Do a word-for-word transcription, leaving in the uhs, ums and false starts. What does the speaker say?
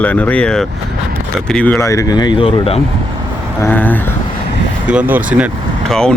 நிறைய பிரிவுகளாக இருக்குங்க. இது ஒரு இடம். அஹ், இது வந்து ஒரு சின்ன டவுன்.